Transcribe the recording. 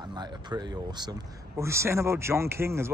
And like, are pretty awesome. What were you saying about John King as well?